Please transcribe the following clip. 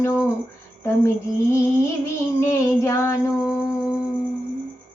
તમે જીવીને જાનો.